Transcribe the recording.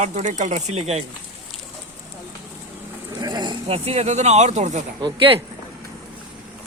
थोड़े कल रस्सी लेके आएगा. रस्सी देता था ना और तोड़ता था. ओके.